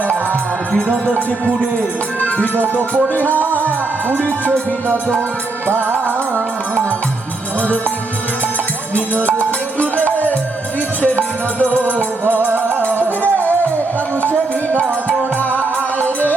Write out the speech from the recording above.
আর বিনোদ ত্রিপুরে বিনোদ পরিহা উড়িছে বিনোদ বিনোদ বিনোদ ত্রিপুরে উড়িছে বিনোদ রে কানুষে বিনোদ রায় রে।